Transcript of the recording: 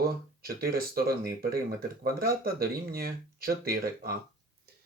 4 сторони. Периметр квадрата дорівнює 4а.